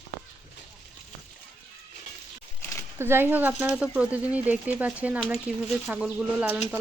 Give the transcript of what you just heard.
তো যাই হোক, আপনারা তো প্রতিদিনই দেখতেই পাচ্ছেন আমরা কিভাবে ছাগলগুলো লালন পালন।